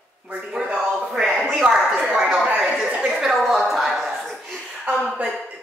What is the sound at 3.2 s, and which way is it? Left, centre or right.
A woman's voice, centre.